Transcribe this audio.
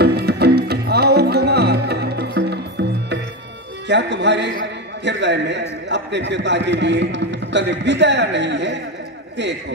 आओ कुमार, क्या तुम्हारे हृदय में अपने पिता के लिए तनिक भी दया नहीं है? देखो।